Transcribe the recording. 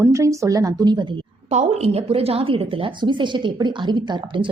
ஒன்றையும் சொல்ல நான் துணிவதில்லை. பவுல் இங்க புறஜாதி இடத்துல சுவிசேஷத்தை எப்படி அறிவித்தார் அப்படின்னு.